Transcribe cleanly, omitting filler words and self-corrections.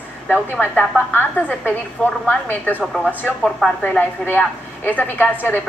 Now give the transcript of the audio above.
La última etapa antes de pedir formalmente su aprobación por parte de la FDA. Esta eficacia de